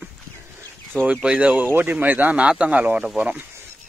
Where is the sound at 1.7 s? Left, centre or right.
Right.